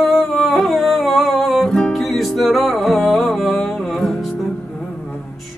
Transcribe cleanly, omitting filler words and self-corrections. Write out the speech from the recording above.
κι ύστερα στα χάσω.